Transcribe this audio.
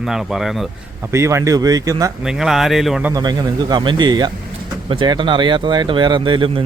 എന്നാണ് പറയുന്നത്. അപ്പോൾ ഈ വണ്ടി ഉപയോഗിക്കുന്ന നിങ്ങൾ ആരെങ്കിലും ഉണ്ടെന്നുണ്ടെങ്കിൽ നിങ്ങൾക്ക് കമൻറ്റ് ചെയ്യുക. അപ്പോൾ ചേട്ടൻ അറിയാത്തതായിട്ട് വേറെ എന്തെങ്കിലും.